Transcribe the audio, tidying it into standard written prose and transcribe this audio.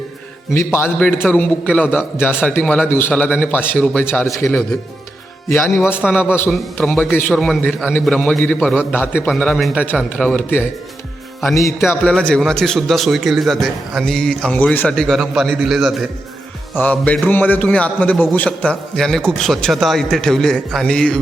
मी 5 बेडचा room book केला होता, ज्यासाठी मला दिवसाला त्यांनी 500 रुपये चार्ज केले होते. या निवासस्थानापासून त्र्यंबकेश्वर मंदिर आणि ब्रह्मगिरी पर्वत 10 ते 15 मिनिटाच्या अंतरावरती आहे आणि इथे आपल्याला जेवणाची सुद्धा सोय केली जाते आणि आंघोळीसाठी गरम पाणी दिले जाते. बेडरूममध्ये तुम्ही आतमध्ये बघू शकता, याने खूप स्वच्छता इथे ठेवली आहे आणि.